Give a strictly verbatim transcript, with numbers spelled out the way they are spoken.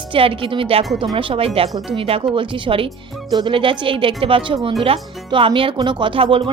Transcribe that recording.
আর কি, তুমি দেখো, তোমরা সবাই দেখো, তুমি দেখো বলছি, সরি, তোদলে যাচ্ছি। এই দেখতে পাচ্ছ বন্ধুরা, তো আমি আর কোনো কথা বলবো।